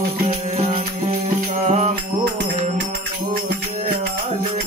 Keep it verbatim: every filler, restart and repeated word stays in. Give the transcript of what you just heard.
अनेका मोह मनोज।